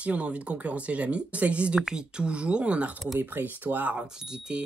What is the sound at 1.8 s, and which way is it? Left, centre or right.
Speech, centre.